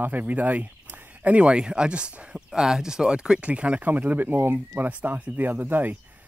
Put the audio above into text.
Every day. Anyway, I just thought I'd quickly kind of comment a little bit more on what I started the other day.